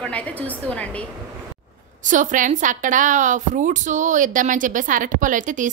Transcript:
అయితే చూస్తూ ఉండండి. సో ఫ్రెండ్స్, అక్కడ ఫ్రూట్స్ ఇద్దామని చెప్పేసి అరటిపళ్ళు అయితే.